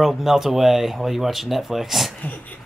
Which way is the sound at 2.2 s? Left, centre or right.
Left.